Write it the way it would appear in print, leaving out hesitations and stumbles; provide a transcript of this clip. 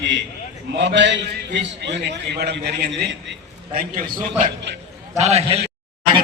Mobile fish unit ఇవ్వడం జరిగింది. Thank you, super, చాలా హెల్త్.